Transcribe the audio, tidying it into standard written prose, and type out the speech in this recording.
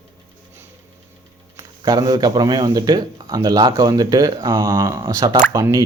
கறந்ததுக்கப்புறமே வந்துட்டு அந்த லாக்கை வந்துட்டு ஷட் ஆஃப் பண்ணி.